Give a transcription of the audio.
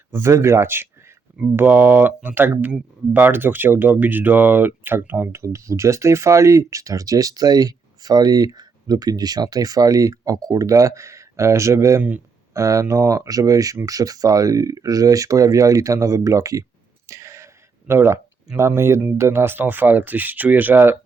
wygrać, bo no tak bardzo chciał dobić do, tak no, do 20 fali, 40 fali, do 50 fali, o kurde, no, żebyśmy przetrwali, żeby się pojawiali te nowe bloki. Dobra, mamy 11 falę, coś czuję, że